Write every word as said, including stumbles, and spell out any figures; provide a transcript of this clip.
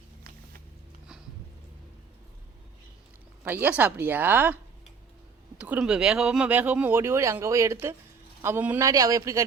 பையா சாப்பிடியா? குறும்பு வேகமாக வேகமாக ஓடி ஓடி அங்கே போய் எடுத்து அவன் முன்னாடி அவள் எப்படி.